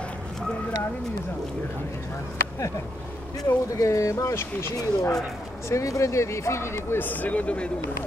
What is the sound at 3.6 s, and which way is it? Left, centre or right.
Speech, left.